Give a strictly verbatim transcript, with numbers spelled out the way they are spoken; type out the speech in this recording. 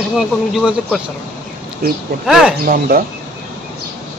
সঙ্গে কোনো যোগাযোগ করছে না। এই হ্যাঁ। নামটা?